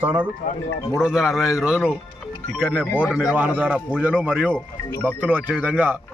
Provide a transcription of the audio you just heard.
ఉన్నారు. 365 రోజులు ఇక్కడనే బోటు నిర్వహణ ద్వారా పూజలు మరియు భక్తులు వచ్చే విధంగా.